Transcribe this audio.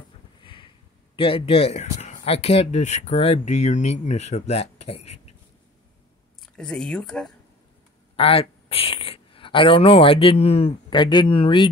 I can't describe the uniqueness of that taste. Is it yucca? I don't know. I didn't read.